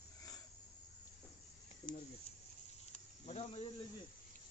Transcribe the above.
मर गया। बेटा, ये लीजिए।